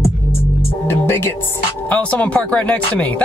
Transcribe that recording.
The bigots. Oh, someone parked right next to me.